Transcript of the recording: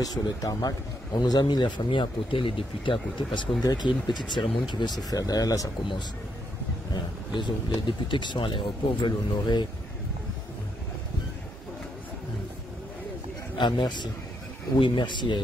Sur le tarmac, on nous a mis la famille à côté, les députés à côté, parce qu'on dirait qu'il y a une petite cérémonie qui veut se faire. D'ailleurs, là, ça commence. Les députés qui sont à l'aéroport veulent honorer. Ah, merci. Oui, merci.